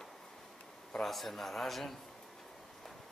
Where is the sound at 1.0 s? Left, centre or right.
Centre.